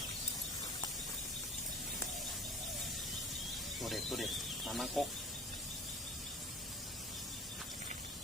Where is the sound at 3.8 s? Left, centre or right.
Centre.